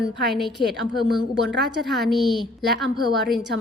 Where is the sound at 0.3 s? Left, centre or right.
Centre.